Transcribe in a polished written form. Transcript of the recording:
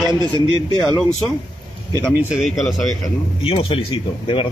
Gran descendiente, Alonso, que también se dedica a las abejas, ¿no? Y yo los felicito, de verdad.